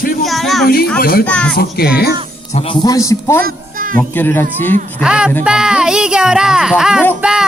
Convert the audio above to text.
7번, 8번이 15개. 자, 9번, 10번 몇 개를 할지 기대가 되는 아빠 이겨라. 아빠.